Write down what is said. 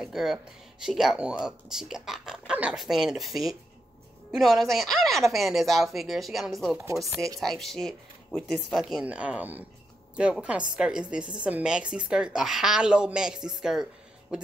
Girl, she got on up. I'm not a fan of the fit. You know what I'm saying? I'm not a fan of this outfit, girl. She got on this little corset type shit with this fucking, girl, what kind of skirt is this? Is this a maxi skirt? A high-low maxi skirt with